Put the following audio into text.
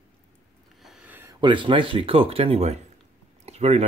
Well, it's nicely cooked anyway. It's very